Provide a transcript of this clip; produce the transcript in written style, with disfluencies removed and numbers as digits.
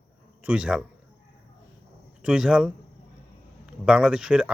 চুইঝাল। চুইঝাল বাংলাদেশের।